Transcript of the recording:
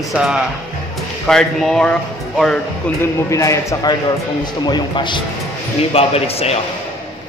Sa card mo or kung dun mo binayad sa card or kung gusto mo yung cash, yung ibabalik sa'yo.